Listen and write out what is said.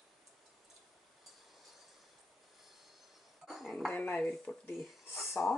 And then I will put the salt.